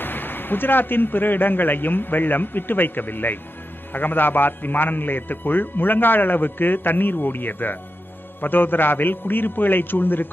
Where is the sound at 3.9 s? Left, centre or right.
Left.